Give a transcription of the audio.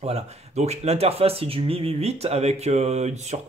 Voilà, donc l'interface c'est du MIUI 8 avec une